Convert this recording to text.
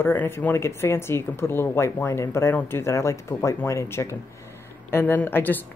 And if you want to get fancy, you can put a little white wine in, but I don't do that. I like to put white wine in chicken. And then I just